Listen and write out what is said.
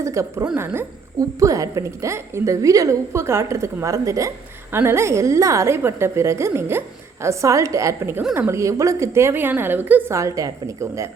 அதுக்கப்புறம் நான் உப்பு ஆட் பண்ணிக்கிட்டேன். இந்த வீடியோவில் உப்பு காட்டுறதுக்கு மறந்துட்டேன். அதனால் எல்லாம் அரைப்பட்ட பிறகு நீங்கள் சால்ட் ஆட் பண்ணிக்கோங்க. நம்மளுக்கு எவ்வளோக்கு தேவையான அளவுக்கு சால்ட் ஆட் பண்ணிக்கோங்க.